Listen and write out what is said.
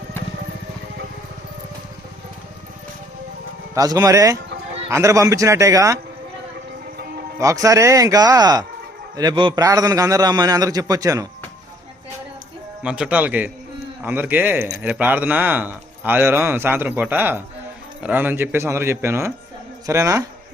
రాజకుమారి, అందరూ పంపించినట్టేగా. ఒకసారి ఇంకా రేపు ప్రార్థనకు అందరు రమ్మని అందరికి చెప్పొచ్చాను. మన చుట్టాలకి అందరికీ రేపు ప్రార్థన ఆదివారం సాయంత్రం పూట రానని చెప్పేసి అందరికి చెప్పాను. సరేనా?